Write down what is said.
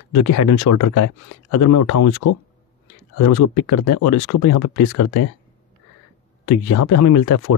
जो कि head and shoulder का है। अगर मैं उठाऊँ इसको, अगर हम इसको पिक करते हैं और इसके ऊपर यहाँ पे प्लेस करते हैं तो यहाँ पे हमें मिलता है।